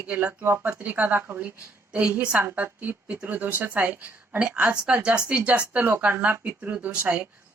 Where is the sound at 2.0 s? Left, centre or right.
Centre.